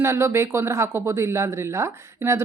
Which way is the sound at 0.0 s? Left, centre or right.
Right.